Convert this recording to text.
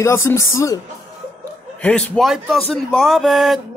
His wife doesn't love it.